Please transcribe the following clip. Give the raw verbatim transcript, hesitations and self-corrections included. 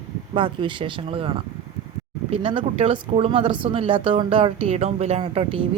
ബാക്കി വിശേഷങ്ങൾ കാണാം. പിന്നെ ഇന്ന് കുട്ടികൾ സ്കൂളും മദ്രസൊന്നും ഇല്ലാത്തത് കൊണ്ട് അവിടെ ടിവിയുടെ മുമ്പിലാണ് കേട്ടോ. T V.